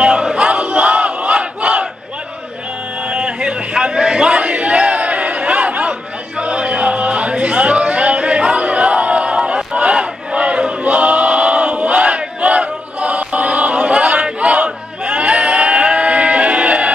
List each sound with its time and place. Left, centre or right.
0.0 s battle cry: centre
0.5 s battle cry: right
3.1 s crowd: centre
6.4 s a sound: right
9.8 s battle cry: right